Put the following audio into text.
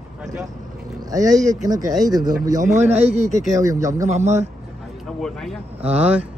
Ấy cái nó kể thường thường vỏ mới nó ấy cái keo vòng vòng cái mâm á. Nó quên ấy á. Ờ.